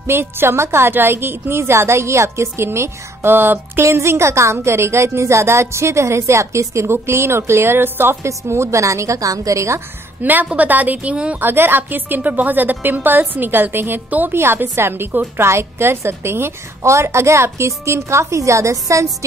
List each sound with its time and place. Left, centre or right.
0.0 s a woman's voice: right
10.2 s a woman's voice: right